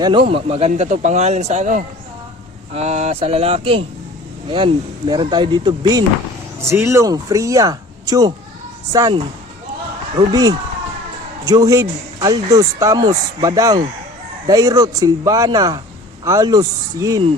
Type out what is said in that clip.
Ayan oh, maganda to pangalan sa ano, sa lalaki. Ayan, meron tayo dito Bin, Zilong, Freya, Chu, San, Ruby, Juhid, Aldous, Tamos, Badang, Dairot, Silvana, Alus, Yin,